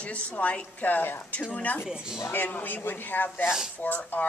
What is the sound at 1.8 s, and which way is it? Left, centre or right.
Speech, centre.